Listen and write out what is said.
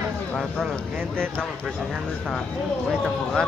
Para toda la gente, estamos presenciando esta bonita fogata.